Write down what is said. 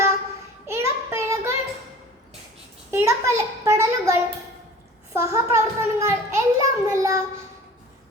ഇടപെടലുകൾ, സഹപ്രവർത്തനങ്ങൾ എല്ലാം നല്ല.